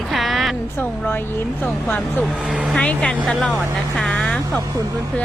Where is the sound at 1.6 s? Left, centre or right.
Left.